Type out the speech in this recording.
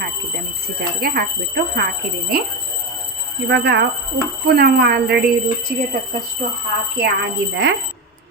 ಹಾಕಿದ್ದೆ ಮಿಕ್ಸಿ ಜಾರ್ಗೆ ಹಾಕಿಬಿಟ್ಟು ಹಾಕಿದ್ದೀನಿ. ಇವಾಗ ಉಪ್ಪು ನಾವು ಆಲ್ರೆಡಿ ರುಚಿಗೆ ತಕ್ಕಷ್ಟು ಹಾಕಿ ಆಗಿದೆ.